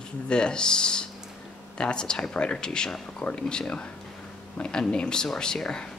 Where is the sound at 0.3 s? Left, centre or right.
Centre.